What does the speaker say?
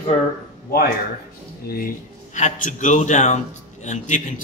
Wire had to go down and dip into.